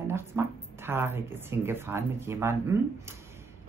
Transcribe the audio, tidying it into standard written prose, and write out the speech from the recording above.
Weihnachtsmarkt. Tarek ist hingefahren mit jemandem.